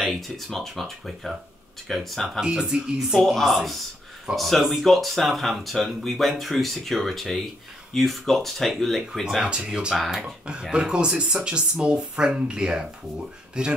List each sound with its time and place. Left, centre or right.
0.0 s speech: centre
2.4 s speech: centre
3.1 s speech: centre
9.4 s speech: centre
9.9 s speech: centre
10.2 s speech: centre